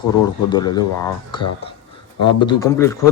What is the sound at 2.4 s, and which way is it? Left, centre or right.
Speech, centre.